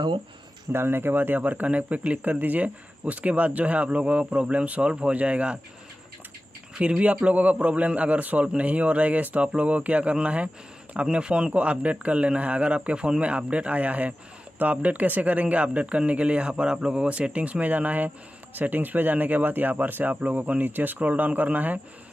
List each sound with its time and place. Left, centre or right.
0.7 s speech: right
6.7 s speech: centre; by 21.7 s right